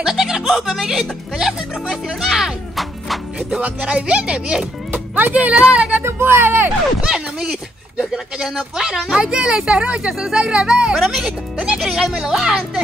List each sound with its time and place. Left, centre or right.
0.0 s speech: centre
3.6 s speech: right
4.9 s speech: right
6.0 s speech: right
7.1 s speech: centre
11.1 s speech: centre
11.6 s speech: centre